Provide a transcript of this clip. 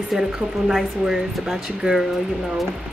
He said a couple nice words about your girl, you know.